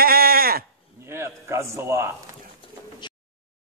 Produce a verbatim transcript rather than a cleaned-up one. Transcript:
Нет, козла.